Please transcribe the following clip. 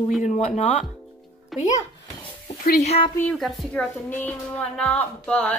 Weed and whatnot. But yeah, we're pretty happy. We gotta figure out the name and whatnot, but.